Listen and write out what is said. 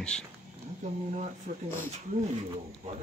How come you're not frickin' unscrewing, you little bugger?